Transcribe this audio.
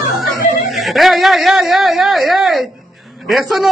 ¡Ey, ey, ey, ey, ey, ey! ¡Eso no!